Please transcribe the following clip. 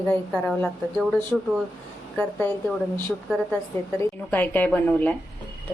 घाई करावं लागतं. जेवढं शूट करता येईल तेवढं मी शूट करत असते. तरी मेनू काय काय बनवलं आहे. तर.